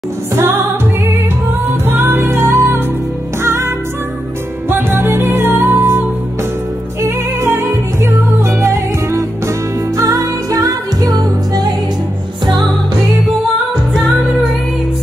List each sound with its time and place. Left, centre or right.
0.3 s music: right
9.9 s music: right